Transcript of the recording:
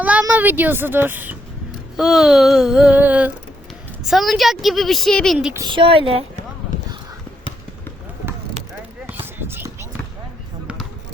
Sallanma videosudur. Salıncak gibi bir şeye bindik şöyle.